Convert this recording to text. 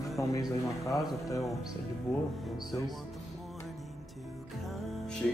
Ficar um mês aí numa casa, hotel, se é de boa pra vocês. Chega.